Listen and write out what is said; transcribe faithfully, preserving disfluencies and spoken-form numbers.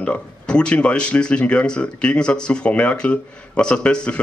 Putin weiß schließlich im Gegensatz zu Frau Merkel, was das Beste für